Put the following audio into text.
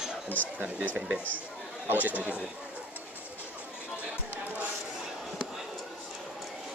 And.